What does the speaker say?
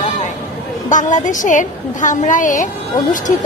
হয়। বাংলাদেশের ধামরাইয়ে অনুষ্ঠিত।